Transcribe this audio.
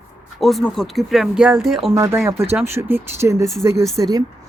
Osmocote gübrem geldi. Onlardan yapacağım. Şu ipek çiçeğini de size göstereyim.